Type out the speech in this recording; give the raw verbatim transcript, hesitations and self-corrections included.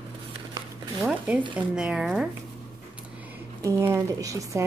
What is in there? And she said